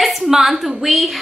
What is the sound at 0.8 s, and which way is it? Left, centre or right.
Speech, centre.